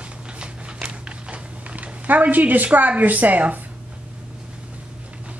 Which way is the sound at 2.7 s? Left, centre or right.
Right.